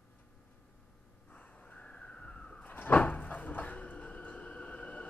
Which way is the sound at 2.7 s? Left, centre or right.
Left.